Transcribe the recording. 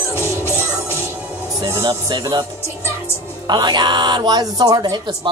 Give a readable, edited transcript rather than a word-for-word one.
Saving up, saving up. Take that! Oh my god, why is it so hard to hit this